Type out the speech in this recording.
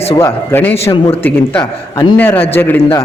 ಗಣೇಶ ಮೂರ್ತಿಗಿಂತ ಅನ್ಯ ರಾಜ್ಯಗಳಿಂದ.